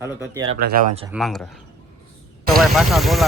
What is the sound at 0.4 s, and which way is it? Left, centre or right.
Speech, right.